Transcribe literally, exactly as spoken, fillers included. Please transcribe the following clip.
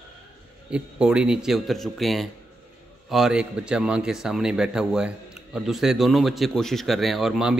एक पौड़ी नीचे उतर चुके हैं और एक बच्चा माँ के सामने बैठा हुआ है और दूसरे दोनों बच्चे कोशिश कर रहे हैं और माँ।